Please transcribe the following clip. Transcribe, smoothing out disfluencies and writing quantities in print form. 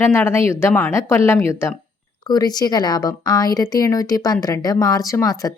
നടന്ന യുദ്ധമാണ് കൊല്ലം യുദ്ധം. കുറിച്യ കലാപം 1812 മാർച്ച് മാസത്തിൽ.